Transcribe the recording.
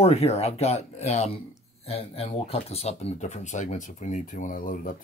Over here, I've got, and we'll cut this up into different segments if we need to when I load it up.